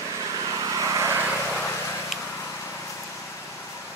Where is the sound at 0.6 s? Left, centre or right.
Right.